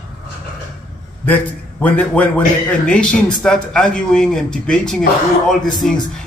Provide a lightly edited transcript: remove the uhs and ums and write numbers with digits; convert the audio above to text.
That when a nation starts arguing and debating and doing all these things,